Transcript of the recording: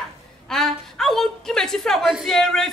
Ah, awo di m'akyi firi abɔnten ɛrɛ.